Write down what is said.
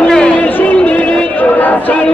Es un derecho, la salud.